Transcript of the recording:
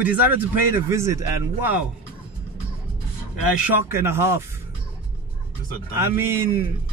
We decided to pay it a visit, and wow, a shock and a half. I mean,